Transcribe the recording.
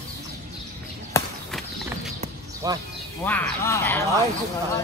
Ngoài. Ngoài.